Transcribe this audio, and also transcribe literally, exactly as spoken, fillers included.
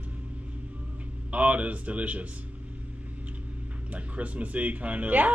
Oh, that is delicious. Like Christmassy kind of. Yeah.